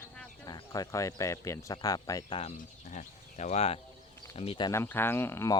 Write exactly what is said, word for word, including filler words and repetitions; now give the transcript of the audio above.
อ่าค่อยๆ แปรเปลี่ยนสภาพไปตามนะฮะแต่ว่า มีแต่น้ำค้างหมอก